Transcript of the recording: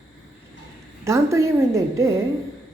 దాంతో ఏమైందంటే.